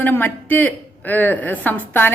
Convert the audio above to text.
മറ്റ് സംസ്ഥാന.